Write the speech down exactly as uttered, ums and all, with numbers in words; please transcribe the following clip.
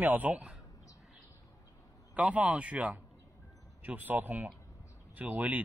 秒钟，刚放上去啊，就烧通了，这个威力。